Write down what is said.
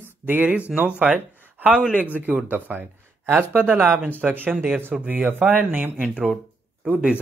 There is no file. How will you execute the file? As per the lab instruction, there should be a file name intro to design.